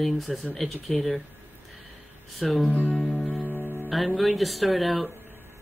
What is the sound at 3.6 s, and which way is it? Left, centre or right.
Music, left.